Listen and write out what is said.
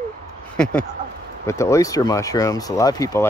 But the oyster mushrooms, a lot of people